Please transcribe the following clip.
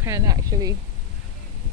Can actually.